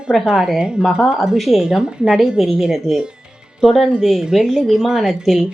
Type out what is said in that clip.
பிரகார மகா அபிஷேகம் நடைபெறுகிறது. தொடர்ந்து வெள்ளி விமானத்தில்.